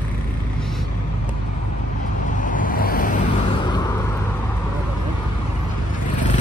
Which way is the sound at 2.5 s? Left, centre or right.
Left.